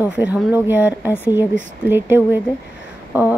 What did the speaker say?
तो फिर हम लोग यार ऐसे ही अभी लेटे हुए थे और।